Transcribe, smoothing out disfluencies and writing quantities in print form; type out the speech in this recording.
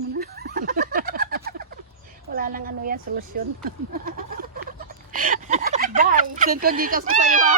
Wala nang ano yan, solusyon. Bye! Send ko Gcash ko sa'yo ha.